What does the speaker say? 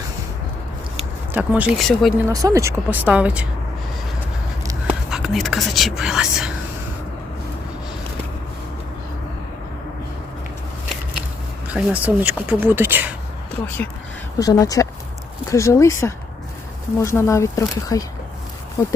Так, може, їх сьогодні на сонечко поставить. Так, нитка зачепилася. Хай на сонечку побудуть трохи. Вже наче прижилися, то можна навіть трохи хай.